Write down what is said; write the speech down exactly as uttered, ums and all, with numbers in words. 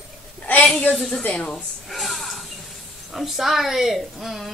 And he goes with the Thanos. I'm sorry. Mm.